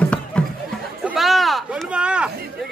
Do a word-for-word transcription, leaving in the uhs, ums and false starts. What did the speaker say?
அப்பா. சொல்லுமா.